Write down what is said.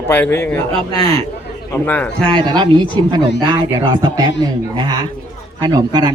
ไปหรือยังไง รอบหน้า รอบหน้า ใช่ แต่รอบนี้ชิมขนมได้ เดี๋ยวรอสักแป๊บหนึ่งนะคะ ขนมกำลัง